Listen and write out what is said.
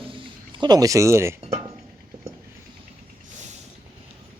ก็ต้องไปซื้อเลย